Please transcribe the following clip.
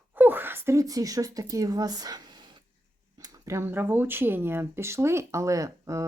Хух, стрільці, щось таке у вас прям нравоучення пішли, але.